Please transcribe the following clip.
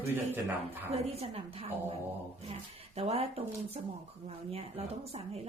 พื่อจะนำทาง เพื่อที่จะนำทาง อ๋อ มันนะคะแต่ว่าตรงสมองของเราเนี่ยเราต้องสั่งให้